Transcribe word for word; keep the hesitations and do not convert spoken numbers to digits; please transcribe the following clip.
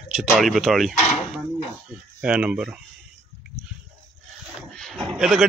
چتالی بتالی ایہہ نمبر۔ ایہہ تاں۔